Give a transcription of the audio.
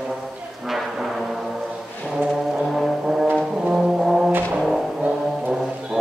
(no speech)